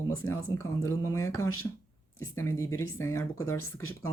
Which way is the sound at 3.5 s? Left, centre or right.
Left.